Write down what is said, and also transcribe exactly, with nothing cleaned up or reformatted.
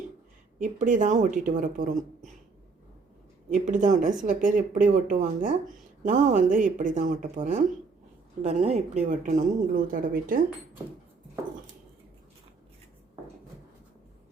இப்படி தான் ஒட்டிட்டு வர போகிறோம். இப்படி தான் ஒட்ட, சில பேர் இப்படி ஒட்டுவாங்க, நான் வந்து இப்படி தான் ஒட்ட போகிறேன். பாருங்கள், இப்படி ஒட்டணும். க்ளூ தடவிட்டு.